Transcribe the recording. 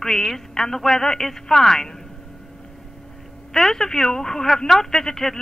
Degrees and the weather is fine. Those of you who have not visited